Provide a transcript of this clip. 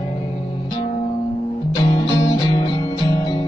(no speech)